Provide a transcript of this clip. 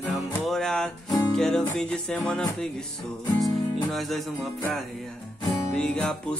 Namorado, quero um fim de semana preguiçoso e nós dois numa praia, brigar por.